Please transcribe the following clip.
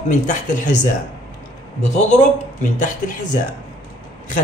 من تحت الحزام، بتضرب من تحت الحزام.